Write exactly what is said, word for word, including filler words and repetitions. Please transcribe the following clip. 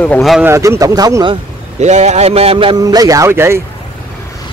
Còn hơn kiếm tổng thống nữa. Chị em em em lấy gạo đi chị.